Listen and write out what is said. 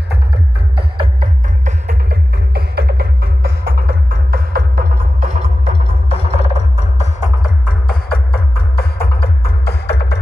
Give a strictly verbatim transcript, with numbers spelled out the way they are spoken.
(no speech)